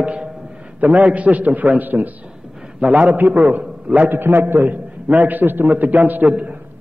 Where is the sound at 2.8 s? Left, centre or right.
Right.